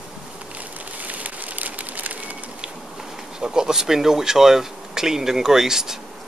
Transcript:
So I've got the spindle, which I have cleaned and greased.